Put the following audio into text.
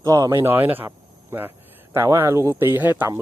ก็ไม่น้อยนะครับนะแต่ว่าลุงตีให้ต่ำ